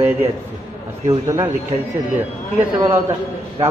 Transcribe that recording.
দিয়ে দিচ্ছে, আজকে হইতো না, লিখে দিচ্ছে, ঠিক আছে, ভালো কথা।